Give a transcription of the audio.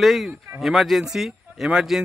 Emergency.